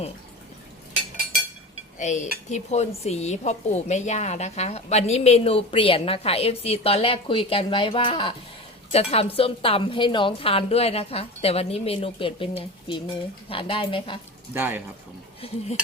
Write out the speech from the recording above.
ไอ้ที่พ่นสีพ่อปู่แม่ย่านะคะ วันนี้เมนูเปลี่ยนนะคะ FC ตอนแรกคุยกันไว้ว่า จะทำส้มตำให้น้องทานด้วยนะคะ แต่วันนี้เมนูเปลี่ยนเป็นไงฝีมือทานได้ไหมคะ ได้ครับผม